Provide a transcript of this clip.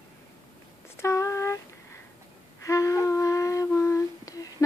Star, how I wonder.